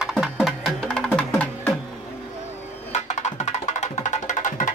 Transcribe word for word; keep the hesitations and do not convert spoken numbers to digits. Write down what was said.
(no speech)